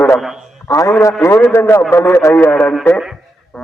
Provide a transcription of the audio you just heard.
ఆయన ఏ విధంగా బలి అయ్యాడంటే.